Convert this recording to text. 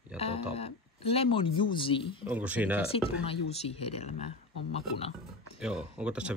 Ja Lemon juicy. Onko siinä Sitruuna juicy hedelmä on makuna. Joo, onko tässä